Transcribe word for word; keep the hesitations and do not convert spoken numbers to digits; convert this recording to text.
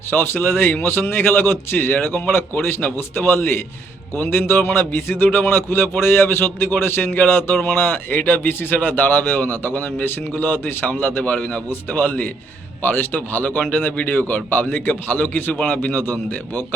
সব ছেলেদের ইমোশন নিয়ে খেলা করছিস, এরকম মানে করিস না, বুঝতে পারলি? কোন দিন তোর মানে বিসি দুটো মানে খুলে পড়ে যাবে সত্যি করে সেনগেরা, তোর মানে এইটা বিসি সেটা দাঁড়াবেও না, তখন ওই মেশিনগুলো তুই সামলাতে পারবি না, বুঝতে পারলি? পারিস তো ভালো কন্টেন্টে ভিডিও কর, পাবলিককে ভালো কিছু মানে বিনোদন দে। বোকা।